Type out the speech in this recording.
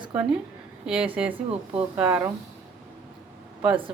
వేసుకొని వేసేసి ఉప్పు, కారం, పసుపు.